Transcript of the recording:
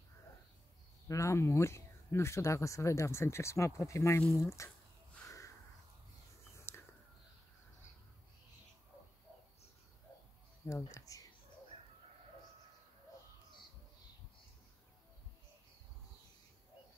La muri. Nu știu dacă se vede, am să încerc să mă apropii mai mult. Ia uitați.